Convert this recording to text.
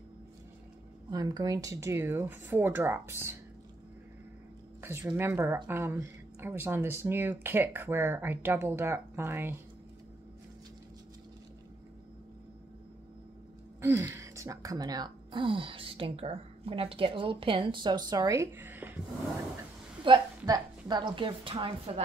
I'm going to do 4 drops because remember, I was on this new kick where I doubled up my, it's not coming out. Oh, stinker. I'm gonna have to get a little pin, so sorry. But that'll give time for that.